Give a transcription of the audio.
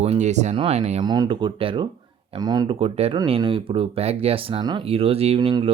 Phone చేశాను, ఆయన amount కొట్టారు. నేను ఇప్పుడు ప్యాక్ చేస్తున్నాను. ఈరోజు ఈవినింగ్.